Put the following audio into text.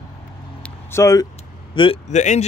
So the engine.